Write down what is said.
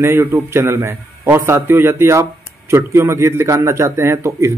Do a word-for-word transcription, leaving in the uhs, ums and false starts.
नए YouTube channel में। और साथियों, यदि आप चुटकियों में गीत निकालना चाहते हैं तो इस।